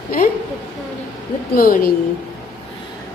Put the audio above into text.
Good morning.